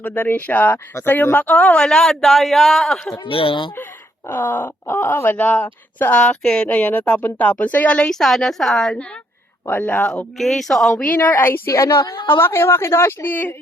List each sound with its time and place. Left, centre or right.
0.0 s speech: left; by 3.2 s centre
4.3 s speech: left; by 9.0 s centre
9.6 s speech: left
10.3 s speech: centre
11.2 s a woman's voice: left
11.7 s a woman's voice: left